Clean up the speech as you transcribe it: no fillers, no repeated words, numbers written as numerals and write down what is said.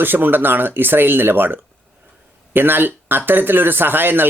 ആവശ്യമുണ്ടെന്നാണ് Israel നിലപാട്. എന്നാൽ അത്തരത്തിലൊരു സഹായം.